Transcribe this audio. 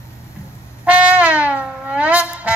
(no speech)